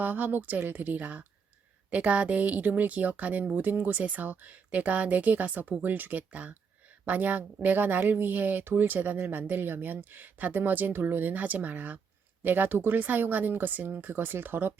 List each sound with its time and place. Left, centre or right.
0.0 s speech: right